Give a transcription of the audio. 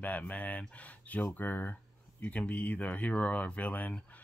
Batman, Joker. You can be either a hero or a villain.